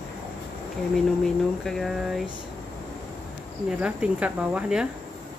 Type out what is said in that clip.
Okey, minum-minum ke guys. Ini adalah tingkat bawah dia.